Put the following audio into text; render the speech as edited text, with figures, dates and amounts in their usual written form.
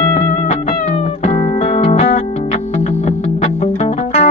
(no speech)